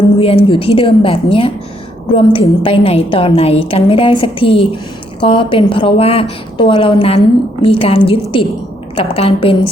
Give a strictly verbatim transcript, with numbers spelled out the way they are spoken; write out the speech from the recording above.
เวียนอยู่ที่เดิมแบบเนี้ย รวมถึงไปไหนต่อไหนกันไม่ได้สักที ก็เป็นเพราะว่าตัวเรานั้นมีการยึดติดกับการเป็น